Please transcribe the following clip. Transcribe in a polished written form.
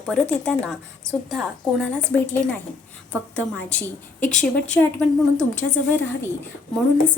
परत येताना सुद्धा कोणालाच भेटले नाही. फक्त माझी एक शेवटची आठवण म्हणून तुमच्याजवळ राहावी म्हणून.